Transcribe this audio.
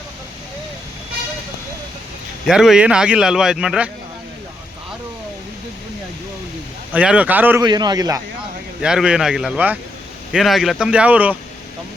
ಯಾರಿಗೂ ಏನು ಆಗಿಲ್ಲ ಅಲ್ವಾ ಯಜಮಾನ್ರೆ? ಯಾರಿಗೂ ಕಾರವ್ರಿಗೂ ಏನೂ ಆಗಿಲ್ಲ, ಯಾರಿಗೂ ಏನೂ ಆಗಿಲ್ಲ ಅಲ್ವಾ? ಏನೂ ಆಗಿಲ್ಲ. ತಮ್ಮದು ಯಾವೂರು?